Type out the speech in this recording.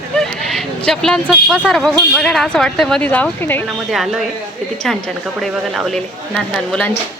चपलांचा पसार बघून बघा ना, असं वाटतंय मध्ये जाऊ की नाही. मध्ये आलोय. किती छान छान कपडे बघा लावलेले लहान लहान मुलांचे.